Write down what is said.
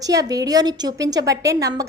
ఆ వీడియోని చూపించబట్టే.